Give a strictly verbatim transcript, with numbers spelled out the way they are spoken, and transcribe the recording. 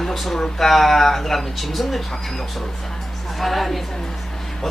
탐욕스러울까? 안 그러면 짐승들이 탐욕스러울까? 사람이.